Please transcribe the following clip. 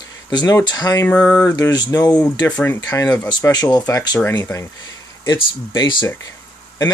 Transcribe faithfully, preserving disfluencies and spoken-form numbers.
There's no timer, there's no different kind of special effects or anything. It's basic. And